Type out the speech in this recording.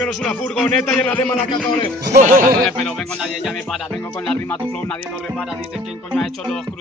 Es una furgoneta llena de malacatones. Pero vengo, nadie ya me para. Vengo con la rima, tu flow nadie lo repara. Dices quién coño ha hecho los.